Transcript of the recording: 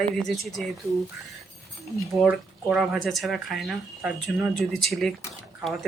ভেজেছি, যেহেতু বর কড়া ভাজা ছাড়া খায় না, তার জন্য যদি ছেলে খাওয়াতে।